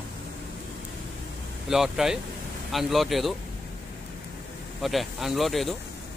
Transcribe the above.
ലോക്കായി, unlock ചെയ്തു. Okay, unlock ചെയ്തു.